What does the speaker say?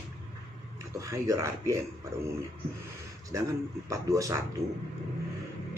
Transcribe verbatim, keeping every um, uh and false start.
atau higher R P M pada umumnya. Sedangkan empat dua satu.